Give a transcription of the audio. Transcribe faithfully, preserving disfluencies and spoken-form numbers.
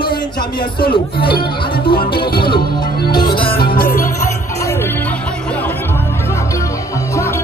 Ranger, me a solo. Hey, I dey do am, they go follow. Hey, hey, hey, yo.